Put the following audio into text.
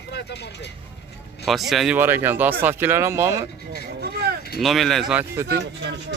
Постоянный bor ekan. Доставка lar ham bormi? Nomerlaringizni aytib o'ting.